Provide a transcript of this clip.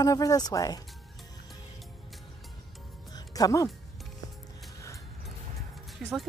On over this way. Come on. She's looking.